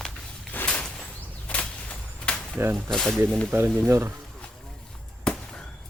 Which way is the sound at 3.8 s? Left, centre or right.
Right.